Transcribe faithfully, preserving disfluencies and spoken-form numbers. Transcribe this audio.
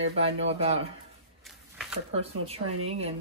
Everybody know about her personal training and.